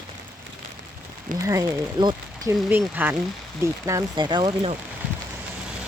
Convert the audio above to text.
ไม่ให้รถที่มันวิ่งผ่านดีดน้ำใส่เราอะพี่น้อง